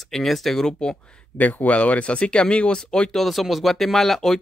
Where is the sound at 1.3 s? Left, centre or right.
Left; by 3.2 s centre.